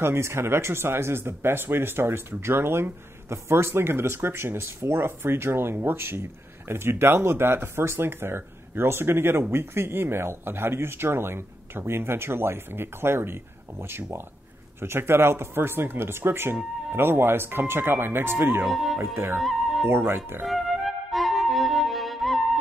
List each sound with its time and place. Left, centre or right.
0.0 s speech: right
18.7 s speech: centre
19.4 s music: centre
19.9 s speech: right
20.4 s music: centre